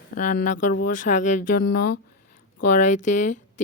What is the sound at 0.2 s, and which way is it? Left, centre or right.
Speech, left.